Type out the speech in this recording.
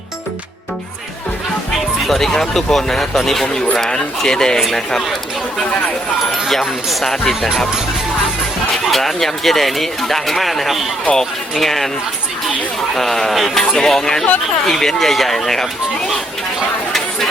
สวัสดีครับทุกคนนะฮะตอนนี้ผมอยู่ร้านเจ๊แดงนะครับ ยำซาดิสนะครับ ร้านยำเจ๊แดงนี้ดังมากนะครับ ออกงาน จะบอกงานอีเวนต์ใหญ่ ๆ นะครับ